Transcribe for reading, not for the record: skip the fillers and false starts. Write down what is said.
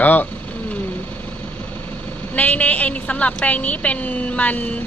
แล้ว ในไอ้นี่สำหรับแปลงนี้เป็นมัน